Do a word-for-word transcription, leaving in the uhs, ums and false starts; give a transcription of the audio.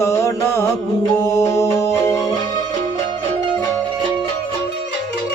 ન કુવો.